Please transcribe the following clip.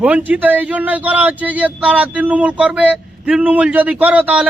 বঞ্চিত এই জন্যই করা হচ্ছে যে তারা তৃণমূল করবে, তৃণমূল যদি করো তাহলে।